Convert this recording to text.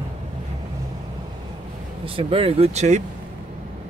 It's in very good shape.